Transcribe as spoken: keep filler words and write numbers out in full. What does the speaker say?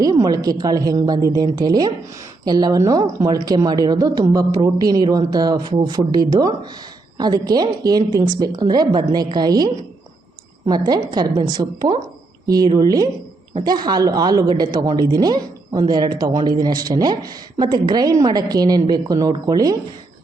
ಮೊಳಕೆ ಕಾಳು ಹೆಂಗೆ ಬಂದಿದೆ ಅಂಥೇಳಿ. ಎಲ್ಲವನ್ನು ಮೊಳಕೆ ಮಾಡಿರೋದು, ತುಂಬ ಪ್ರೋಟೀನ್ ಇರುವಂಥ ಫು ಫುಡ್ ಇದು. ಅದಕ್ಕೆ ಏನು ಥಿಂಗ್ಸ್ ಬೇಕು ಅಂದರೆ ಬದನೆಕಾಯಿ ಮತ್ತು ಕರ್ಬೇವಿನ ಸೊಪ್ಪು, ಈರುಳ್ಳಿ ಮತ್ತು ಹಾಲು ಆಲೂಗಡ್ಡೆ ತೊಗೊಂಡಿದ್ದೀನಿ, ಒಂದೆರಡು ತೊಗೊಂಡಿದ್ದೀನಿ ಅಷ್ಟೇ. ಮತ್ತು ಗ್ರೈಂಡ್ ಮಾಡೋಕ್ಕೆ ಏನೇನು ಬೇಕು ನೋಡ್ಕೊಳ್ಳಿ.